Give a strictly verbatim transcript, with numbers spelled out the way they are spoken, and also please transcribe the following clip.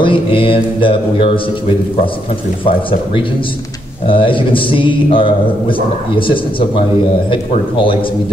And uh, we are situated across the country in five separate regions. Uh, as you can see, uh, with the assistance of my uh, headquartered colleagues, we